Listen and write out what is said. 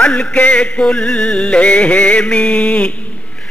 खल्क़ कुल्लिहिम।